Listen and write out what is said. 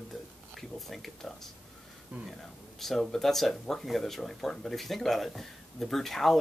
That people think it does. You know. So, but that said, working together is really important. But if you think about it, the brutality.